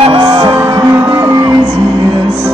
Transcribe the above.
Simply the easiest.